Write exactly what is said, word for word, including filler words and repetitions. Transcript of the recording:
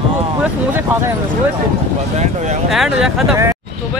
पूरे समोसे खा गए हम लोग, एंड हो जाए खत्म। तो भाई।